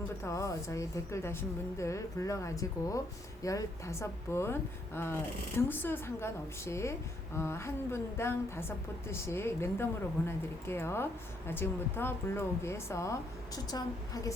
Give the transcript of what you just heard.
지금부터 저희 댓글 다신 분들 불러가지고 15분 등수 상관없이 한 분당 5포트씩 랜덤으로 보내드릴게요. 지금부터 불러오기 해서 추첨하겠습니다.